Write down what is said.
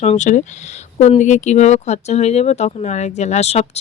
সংসারে কোন দিকে কীভাবে খরচা হয়ে যাবে তখন আরেক জ্বালা। আর সবচেয়ে।